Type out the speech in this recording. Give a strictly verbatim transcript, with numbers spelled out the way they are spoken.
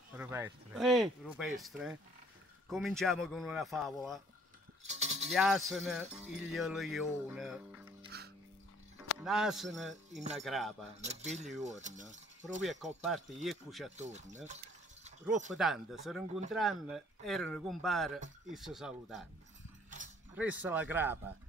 Rupestre. Eh. Rupestre. Cominciamo con una favola. Gli asini e gli leoni. N'asino e una crapa, nel bel giorno, proprio a parte gli eccoci attorno, troppo tanto si rincontranno, erano compari e si salutano. Resta la crapa.